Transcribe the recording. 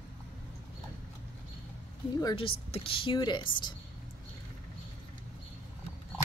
You are just the cutest.